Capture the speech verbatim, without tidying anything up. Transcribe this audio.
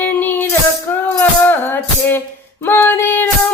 નિરખવા છે. મારે.